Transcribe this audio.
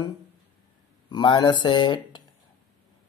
Minus 8.